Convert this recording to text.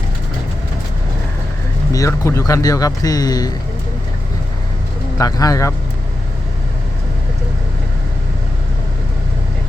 มีรถขุดอยู่คันเดียวครับที่ ตักให้ครับ